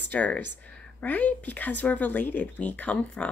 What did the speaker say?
Sisters, right? Because we're related. We come from.